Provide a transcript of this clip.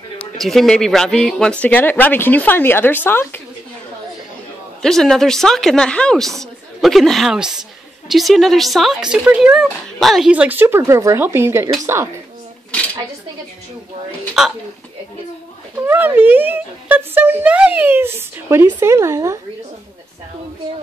Do you think maybe Ravi wants to get it? Ravi, can you find the other sock? There's another sock in that house. Look in the house. Do you see another sock, superhero? Lila, he's like Super Grover helping you get your sock. I just think it's too worried. Ravi, that's so nice. What do you say, Lila?